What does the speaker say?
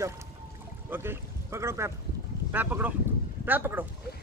Okay पकड़ो pipe, pipe पकड़ो, pipe पकड़ो।